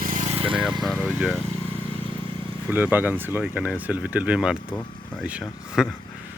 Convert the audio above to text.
এখানে আপনার ওই যে ফুলের বাগান ছিল, এখানে সেলফি টেলফি মারতো আইসা।